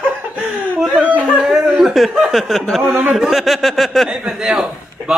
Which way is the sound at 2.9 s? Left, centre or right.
Right.